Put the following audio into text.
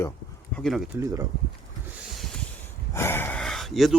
확연하게 틀리더라고. 얘도.